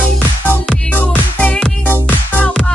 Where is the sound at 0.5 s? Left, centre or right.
Centre.